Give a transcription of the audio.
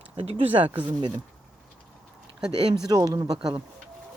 Hadi güzel kızım benim. Hadi emzir oğlunu bakalım.